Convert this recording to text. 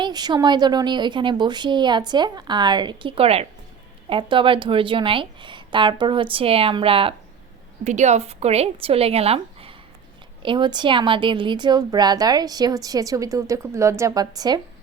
অনেক সময় ধরে উনি ওইখানে বসেই আছে, আর কি করার, এত আবার ধৈর্য নাই। তারপর হচ্ছে আমরা ভিডিও অফ করে চলে গেলাম। এ হচ্ছে আমাদের লিটল ব্রাদার, সে হচ্ছে ছবি তুলতে খুব লজ্জা পাচ্ছে।